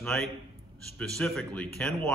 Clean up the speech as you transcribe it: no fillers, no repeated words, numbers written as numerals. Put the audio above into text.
Night, specifically Ken.